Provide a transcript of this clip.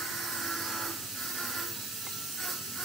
(no speech)